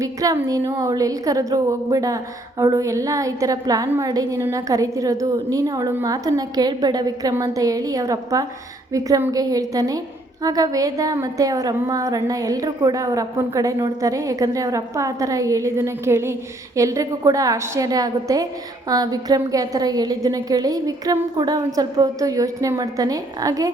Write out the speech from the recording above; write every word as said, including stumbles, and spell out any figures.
ವಿಕ್ರಮ್, ನೀನು ಅವಳು ಎಲ್ಲಿ ಕರೆದ್ರೂ ಹೋಗಬೇಡ, ಅವಳು ಎಲ್ಲ ಈ ಥರ ಪ್ಲ್ಯಾನ್ ಮಾಡಿ ನಿನ್ನನ್ನು ಕರೀತಿರೋದು, ನೀನು ಅವಳ ಮಾತನ್ನು ಕೇಳಬೇಡ ವಿಕ್ರಮ್ ಅಂತ ಹೇಳಿ ಅವರಪ್ಪ ವಿಕ್ರಮ್ಗೆ ಹೇಳ್ತಾನೆ. ಆಗ ವೇದ ಮತ್ತು ಅವರಮ್ಮ, ಅವರಣ್ಣ ಎಲ್ಲರೂ ಕೂಡ ಅವ್ರ ಅಪ್ಪನ ಕಡೆ ನೋಡ್ತಾರೆ. ಯಾಕಂದರೆ ಅವರಪ್ಪ ಆ ಥರ ಹೇಳಿದ್ದನ್ನು ಕೇಳಿ ಎಲ್ರಿಗೂ ಕೂಡ ಆಶ್ಚರ್ಯ ಆಗುತ್ತೆ. ವಿಕ್ರಮ್ಗೆ ಆ ಥರ ಹೇಳಿದ್ದನ್ನು ಕೇಳಿ ವಿಕ್ರಮ್ ಕೂಡ ಒಂದು ಸ್ವಲ್ಪ ಹೊತ್ತು ಯೋಚನೆ ಮಾಡ್ತಾನೆ. ಹಾಗೆ.